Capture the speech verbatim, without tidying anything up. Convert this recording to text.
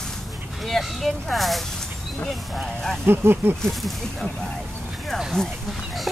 Yeah, you're getting tired. You're getting tired. I know. It's all right. You're all right.